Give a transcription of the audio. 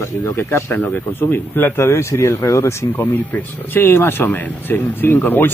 Lo que captan, lo que consumimos. Plata de hoy sería alrededor de 5.000 pesos. Sí, más o menos, sí, 5.000. Hoy.